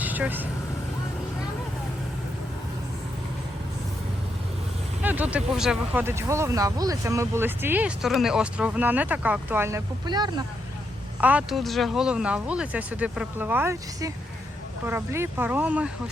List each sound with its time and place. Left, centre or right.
0.0 s vehicle: centre
5.0 s speech: centre
11.2 s speech: centre